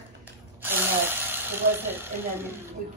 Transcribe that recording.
And that it wasn't, and then we.